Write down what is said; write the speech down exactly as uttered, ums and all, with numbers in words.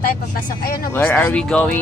Tayo papasok. Ayun, Where are we going?